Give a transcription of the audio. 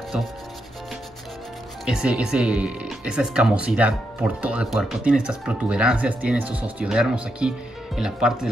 Esa escamosidad por todo el cuerpo. Tiene estas protuberancias, tiene estos osteodermos aquí en la parte de